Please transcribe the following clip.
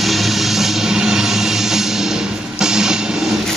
(no speech)